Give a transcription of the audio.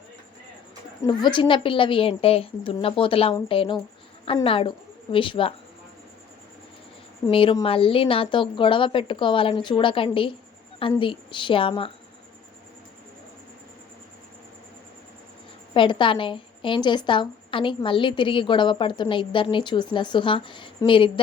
నువ్వు చిన్నపిల్లవి ఏంటే దున్నపోతులా ఉంటేను అన్నాడు విశ్వ. మీరు మళ్ళీ నాతో గొడవ పెట్టుకోవాలని చూడకండి అంది శ్యామ. పెడతానే, ఏం చేస్తావ్? అని మళ్ళీ తిరిగి గొడవ పడుతున్న ఇద్దర్నీ చూసిన సుహ మీరిద్దరూ.